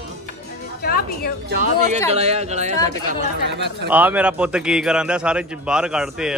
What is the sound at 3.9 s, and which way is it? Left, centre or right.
A man's voice, centre.